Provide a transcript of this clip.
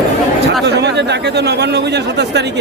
ছাত্র সমাজের ডাকে তো নবান্ন অভিযান 27 তারিখে।